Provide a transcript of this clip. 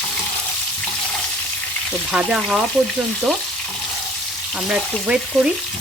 তো ভাজা হওয়া পর্যন্ত আমরা একটু ওয়েট করি।